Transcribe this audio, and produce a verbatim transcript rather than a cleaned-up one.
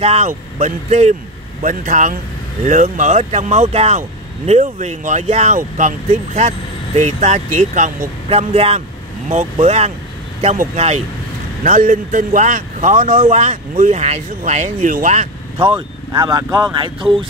Cao, bệnh tim, bệnh thận, lượng mỡ trong máu cao. Nếu vì ngoại giao cần tiếp khách thì ta chỉ cần một trăm gam một bữa ăn trong một ngày. Nó linh tinh quá, khó nói quá, nguy hại sức khỏe nhiều quá. Thôi à, bà con hãy thu.